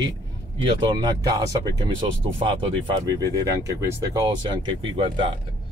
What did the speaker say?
Io torno a casa perché mi sono stufato di farvi vedere anche queste cose, anche qui guardate.